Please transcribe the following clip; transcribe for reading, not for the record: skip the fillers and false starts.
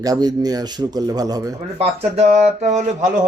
গাভী নিয়ে শুরু করলে ভালো হবে? মানে বাচ্চা দেওয়াটা হলে ভালো।